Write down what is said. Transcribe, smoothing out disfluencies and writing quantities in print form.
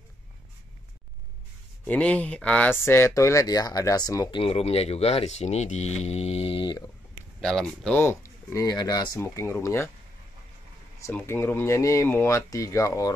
Ini AC toilet ya, ada smoking roomnya juga di sini di dalam tuh. Ini ada smoking roomnya. Smoking roomnya ini muat 3 orang.